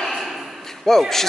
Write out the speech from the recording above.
Whoa, she's